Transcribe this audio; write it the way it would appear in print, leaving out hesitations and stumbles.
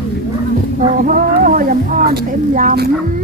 Ồ hô, yiem orn benx yamc.